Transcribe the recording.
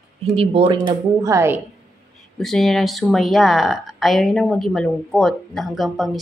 Hindi boring na buhay. Gusto niya nang sumaya, ayaw niya nang maging malungkot na hanggang pang.